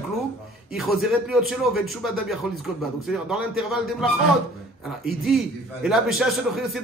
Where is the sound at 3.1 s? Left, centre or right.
Centre.